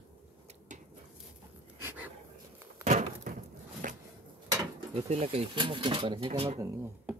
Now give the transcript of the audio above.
Esta es la que dijimos que parecía que no tenía.